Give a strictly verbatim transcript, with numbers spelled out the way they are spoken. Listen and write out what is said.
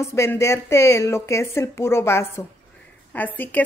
Venderte lo que es el puro vaso. Así que